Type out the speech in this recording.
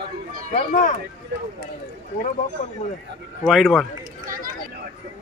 Wide ball.